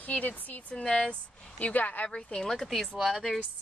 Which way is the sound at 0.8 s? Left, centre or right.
Left.